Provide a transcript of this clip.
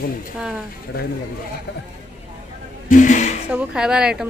ହଁ, ହଁ। ସବୁ ଖାଇବାର ଆଇଟମ୍।